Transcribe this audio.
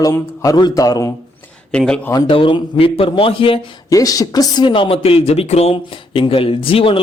அருள் தாரும். எங்கள் ஆண்டவரும் மீட்பருமாகிய இயேசு கிறிஸ்துவின் நாமத்தில் ஜெபிக்கிறோம் எங்கள் ஜீவன்.